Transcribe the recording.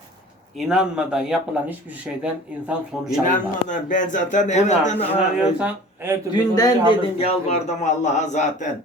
İnanmadan yapılan hiçbir şeyden insan sonuç almaz. İnanmadan ben zaten Buna evvelden inanıyorsan her türlü sonucu dünden dedim alırsın. yalvardım Allah'a zaten.